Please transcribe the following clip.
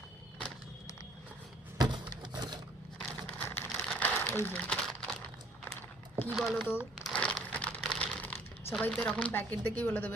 এই যে কি বলো তো, সবাই তো এরকম প্যাকেট দেখেই বলে দেবে।